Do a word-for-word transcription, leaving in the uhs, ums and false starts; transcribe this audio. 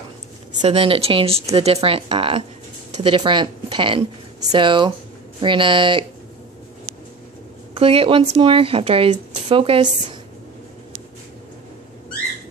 So then it changed the different, uh, to the different pen. So we're gonna click it once more after I focus.